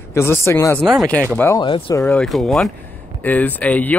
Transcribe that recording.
Because this thing has another mechanical bell. That's a really cool one. Is a